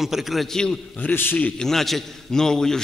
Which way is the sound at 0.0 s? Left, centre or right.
Centre.